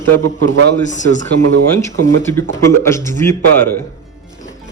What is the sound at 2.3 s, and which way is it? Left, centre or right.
Speech, centre.